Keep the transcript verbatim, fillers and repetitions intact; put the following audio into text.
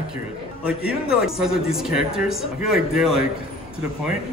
Accurate. Like even the like size of these characters, I feel like they're like to the point.